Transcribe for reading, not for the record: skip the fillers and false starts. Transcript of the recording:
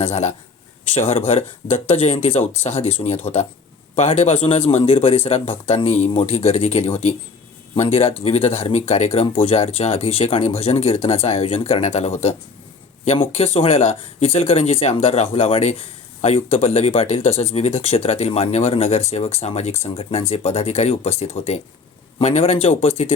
झाला. शहरभर दत्त जयंतीचा उत्साह दिसून येत होता. पहाटेपासूनच मंदिर परिसरात भक्तांनी मोठी गर्दी केली होती. मंदिरात विविध धार्मिक कार्यक्रम, पूजा अर्चा, अभिषेक आणि भजन कीर्तनाचं आयोजन करण्यात आलं होतं. या मुख्य सोहळ्याला इचलकरंजीचे आमदार राहुल आवाडे, आयुक्त पल्लवी पाटील तसंच विविध क्षेत्रातील मान्यवर, नगरसेवक, सामाजिक संघटनांचे पदाधिकारी उपस्थित होते. मान्यवरांच्या उपस्थितीत.